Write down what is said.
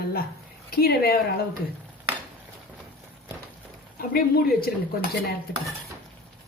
நல்லா கீரை வேகிற அளவுக்கு அப்படியே மூடி வச்சிருங்க கொஞ்ச நேரத்துக்கு.